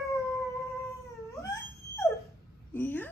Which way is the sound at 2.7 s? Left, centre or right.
Centre.